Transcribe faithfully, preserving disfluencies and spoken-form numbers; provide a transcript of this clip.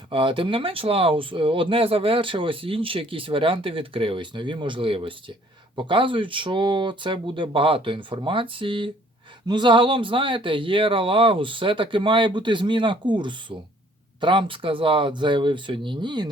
А, тим не менш, Лагус, е, одне завершилось, інші якісь варіанти відкрились, нові можливості. Показують, що це буде багато інформації. Ну, загалом, знаєте, Єра Лагус, все-таки має бути зміна курсу. Трамп сказав, заявив сьогодні: ні,